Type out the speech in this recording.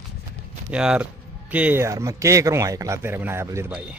यार के यार मैं के करूँगा एकला तेरे बनाया बलजीत भाई।